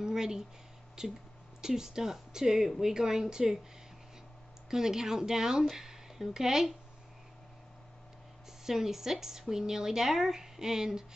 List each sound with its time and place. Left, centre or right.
0.0 s a sound: centre
1.0 s speech: centre
4.6 s speech: centre
8.6 s speech: centre